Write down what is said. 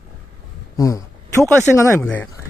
うん。境界線がないもんね。